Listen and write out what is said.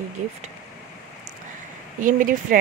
Gift. ये मेरी friend.